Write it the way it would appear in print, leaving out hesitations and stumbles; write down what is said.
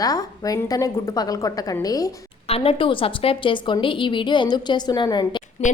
వెంటనే గుడ్డు పగలకొట్టకండి. అన్నట్టు సబ్స్క్రైబ్ చేసుకోండి. ఈ వీడియో ఎందుకు చేస్తున్నానంటే, నేను